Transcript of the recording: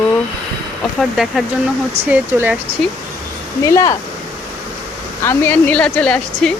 Offer দেখার জন্য হচ্ছে চলে আসছি। নীলা, আমি আর নীলা চলে আসছি।